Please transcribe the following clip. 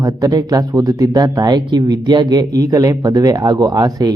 10ನೇ class ಓದುತ್ತಿದ್ದ ನಾಯಕಿ ವಿದ್ಯಾಗೆ ಈಗಲೇ ಮದುವೆ ಆಗೋ ಆಸೆ.